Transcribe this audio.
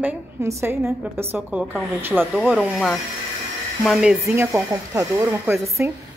Não sei, né? Pra pessoa colocar um ventilador ou uma mesinha com um computador, uma coisa assim.